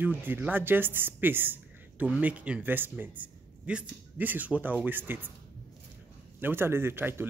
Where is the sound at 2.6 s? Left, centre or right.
Right.